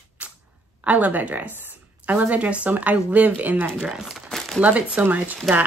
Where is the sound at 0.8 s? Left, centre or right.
Right.